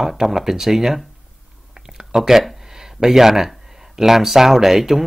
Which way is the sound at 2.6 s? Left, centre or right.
Centre.